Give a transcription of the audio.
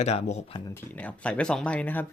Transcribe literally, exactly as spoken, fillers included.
ก็จะบวก หกพัน ทันทีนะครับ ใส่ไป สอง ใบนะครับ